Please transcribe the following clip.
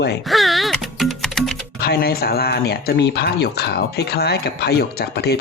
ย ภายในศาลาเนี่ยจะมีพระหยกขาวคล้ายๆกับพระหยกจากประเทศ